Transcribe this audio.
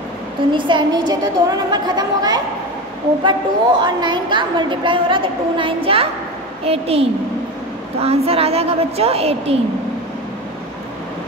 तो नीचे तो दोनों नंबर ख़त्म हो गए, ऊपर 2 और 9 का मल्टीप्लाई हो रहा है तो 2 9 जा 18, तो आंसर आ जाएगा बच्चों 18।